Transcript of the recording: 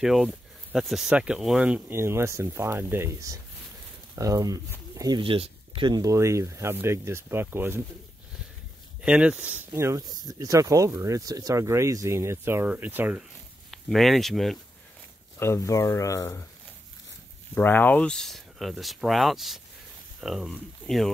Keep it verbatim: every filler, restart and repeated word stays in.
Killed. That's the second one in less than five days. Um, he was just couldn't believe how big this buck was. And it's, you know, it's, it's our clover. It's, it's our grazing. It's our, it's our management of our, uh, browse, uh, the sprouts. Um, you know.